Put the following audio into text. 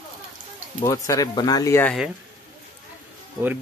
बहुत सारे बना लिया है और।